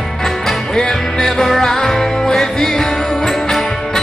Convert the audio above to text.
Whenever I'm with you.